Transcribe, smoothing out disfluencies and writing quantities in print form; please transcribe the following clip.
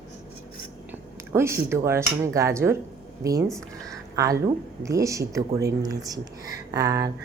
ওই সিদ্ধ করার সময় গাজর, বিনস, আলু দিয়ে সিদ্ধ করে নিয়েছি। আর।